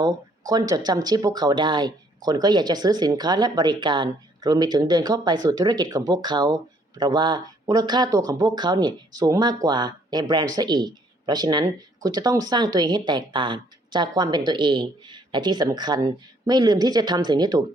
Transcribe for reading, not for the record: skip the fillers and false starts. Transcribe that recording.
คนจดจำชื่อพวกเขาได้ คนก็อยากจะซื้อสินค้าและบริการ รวมไปถึงเดินเข้าไปสู่ธุรกิจของพวกเขา เพราะว่ามูลค่าตัวของพวกเขาเนี่ยสูงมากกว่าในแบรนด์ซะอีก เพราะฉะนั้นคุณจะต้องสร้างตัวเองให้แตกต่างจากความเป็นตัวเอง และที่สำคัญไม่ลืมที่จะทำสิ่งที่ถูก